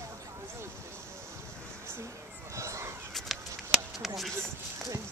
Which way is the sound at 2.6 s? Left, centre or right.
Right.